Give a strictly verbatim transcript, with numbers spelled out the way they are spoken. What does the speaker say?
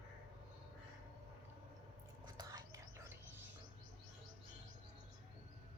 কোথায় গেল রে?